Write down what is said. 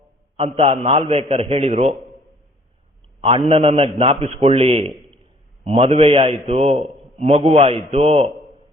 ಅಂತ ನಾಲ್ವೇಕರ್ ಹೇಳಿದರು. ಅಣ್ಣನನ್ನು ಜ್ಞಾಪಿಸಿಕೊಳ್ಳಿ, ಮದುವೆಯಾಯಿತು, ಮಗುವಾಯಿತು.